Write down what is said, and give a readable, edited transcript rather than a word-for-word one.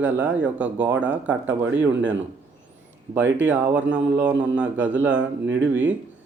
గల ఒక గోడ కట్టబడి ఉండెను. బయటి ఆవరణంలోనున్న గదుల నిడివి.